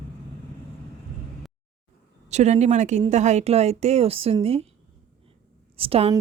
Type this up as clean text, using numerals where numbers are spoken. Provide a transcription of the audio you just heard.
చూడండి, మనకి ఇంత హైట్లో అయితే వస్తుంది స్టాండ్.